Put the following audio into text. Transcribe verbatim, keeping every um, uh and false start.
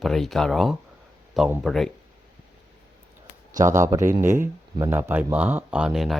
ဘရိတ်ကတော့သုံးဘရိတ်။ကြာသပတေးနေ့မနက်ပိုင်းမှာအားနည်းနိုင်။